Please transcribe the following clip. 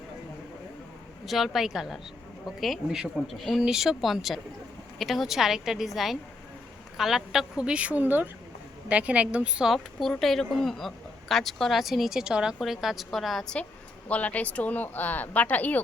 জলপাই কালার, ওকে। 1950। 1950। এটা হচ্ছে আরেকটা ডিজাইন, কালারটা খুবই সুন্দর, দেখেন একদম সফট, পুরোটা এরকম কাজ করা আছে, নিচে চড়া করে কাজ করা আছে, গলাটা স্টোনও বাটা ইও।